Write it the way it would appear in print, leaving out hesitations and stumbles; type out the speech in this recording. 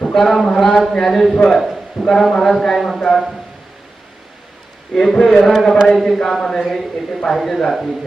तुकाराम महाराज, ज्ञानेश्वर तुकाराम महाराज काय म्हणतात? येथे येरा गबाळ्याचे काम नव्हे, येथे पाहिजे जातीचे.